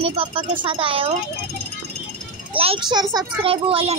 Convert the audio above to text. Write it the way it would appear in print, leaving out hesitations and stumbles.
Mummy papa के साथ आया हूँ. Like, share, subscribe वाला.